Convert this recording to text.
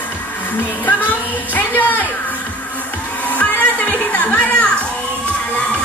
Vamos, enjoy. Adelante, mijita, baila.